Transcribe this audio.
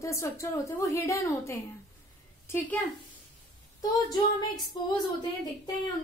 Structure होते हैं वो हिडन होते हैं, ठीक है। तो जो हमें एक्सपोज होते हैं, दिखते हैं।